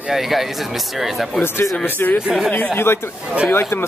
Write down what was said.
Yeah, you got this is mysterious. That boy's mysterious. Mysterious. You like the